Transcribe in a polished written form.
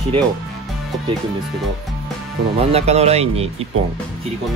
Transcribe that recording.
ヒレを取っていくんですけど、この真ん中のラインに1本切り込み。